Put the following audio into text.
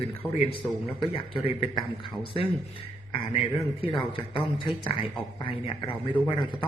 อื่นเขาเรียนสูงแล้วก็อยากจะเรียนไปตามเขาซึ่ง ในเรื่องที่เราจะต้องใช้จ่ายออกไปเนี่ยเราไม่รู้ว่าเราจะต้อง